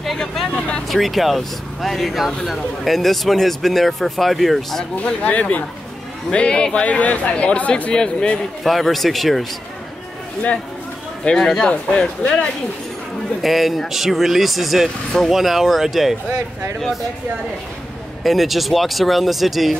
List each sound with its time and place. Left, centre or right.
0.2 s speech: centre
4.9 s speech: left
7.9 s speech: centre
8.6 s speech: centre
11.3 s speech: left
13.4 s speech: centre
18.2 s speech: centre